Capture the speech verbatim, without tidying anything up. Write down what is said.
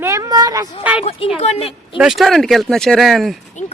మేము రెస్టారెంట్ ఇంకొన్ని రెస్టారెంట్కి వెళ్తున్నా చరణ్.